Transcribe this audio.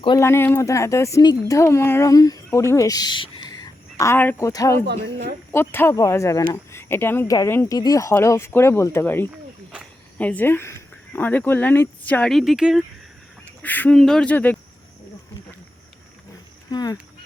কল্যাণীর মতন এত স্নিগ্ধ মনোরম পরিবেশ আর কোথাও কোথাও পাওয়া যাবে না, এটা আমি গ্যারেন্টি দিয়ে হলফ করে বলতে পারি। এই যে আমাদের কল্যাণীর চারিদিকের সৌন্দর্য দেখ। হ্যাঁ।